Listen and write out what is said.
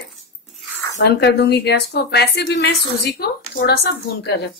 बंद कर दूंगी गैस को। वैसे भी मैं सूजी को थोड़ा सा भून कर रखती।